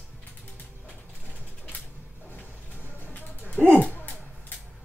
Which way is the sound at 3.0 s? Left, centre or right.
Left.